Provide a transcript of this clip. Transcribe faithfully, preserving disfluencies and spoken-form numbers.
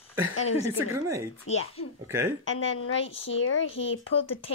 And it was It's a grenade. Yeah. Okay. And then right here, he pulled the tape.